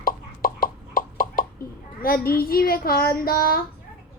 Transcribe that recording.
나 네 집에 간다.